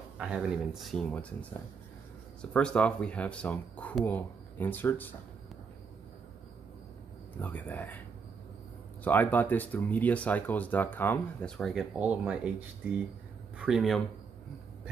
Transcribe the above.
I haven't even seen what's inside. So first off, we have some cool inserts. Look at that. So I bought this through MediaCycles.com. That's where I get all of my HD premium.